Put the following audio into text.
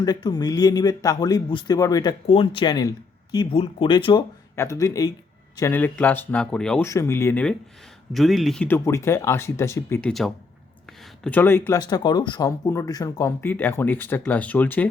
একটু মিলিয়ে নিবে, তাহলেই বুঝতে পারবে এটা কোন চ্যানেল, কি ভুল করেছো এতদিন এই চ্যানেলে ক্লাস না করে। অবশ্যই মিলিয়ে নেবে যদি লিখিত পরীক্ষায় 80-80 পেতে চাও। তো চলো এই ক্লাসটা করো, সম্পূর্ণ টিউশন কমপ্লিট, এখন এক্সট্রা ক্লাস চলছে।